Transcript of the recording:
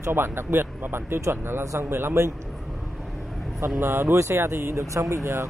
Cho bản đặc biệt và bản tiêu chuẩn là la răng 15 inch. Phần đuôi xe thì được trang bị.